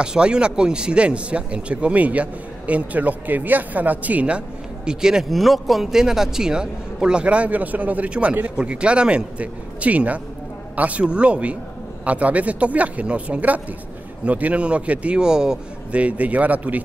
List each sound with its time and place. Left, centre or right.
0.0 s speech: centre
4.8 s speech: centre